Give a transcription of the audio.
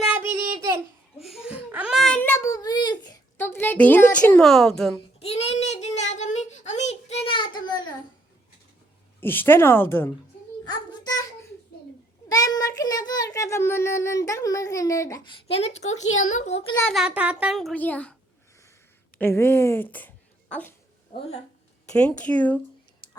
Bilirdin. Ama anne bu büyük. Benim için mi aldın? Dinlemedin adamı ama ipten aldım onu. İşten aldın. Aa, bu da ben makinede yıkadım onu, önünde makinede. Demet kokuyor ama kokular da tahtan kokuyor. Evet. Al onu. Thank you.